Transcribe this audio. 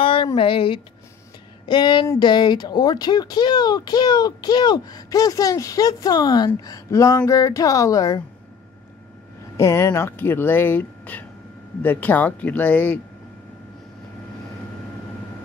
Mate, in date, or to kill, kill, kill, piss and shits on, longer, taller. Inoculate, the calculate.